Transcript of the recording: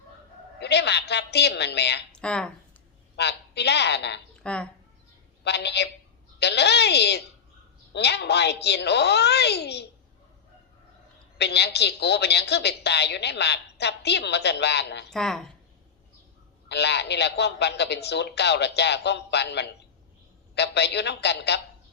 อยู่ในหมากทับทิมมันแหม ค่ะ หมากพิลาน่ะ ค่ะ บัดนี้ก็เลยยังบ่ให้กิน โอ้ย เป็นหยังขี้โก เป็นหยังคือไปตายอยู่ในหมากทับทิม ว่าซั่นว่าน่ะ ค่ะ นั่นล่ะ นี่ล่ะความฝันก็เป็น 09 ละจ้า ความฝันมันก็ไปอยู่นำกันกับ